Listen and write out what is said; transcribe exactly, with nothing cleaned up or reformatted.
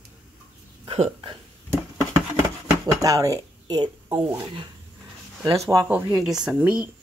Cook without it, it on. Let's walk over here and get some meat.